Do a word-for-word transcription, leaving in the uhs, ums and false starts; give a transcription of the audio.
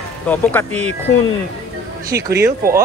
The ปกติคน he grill for.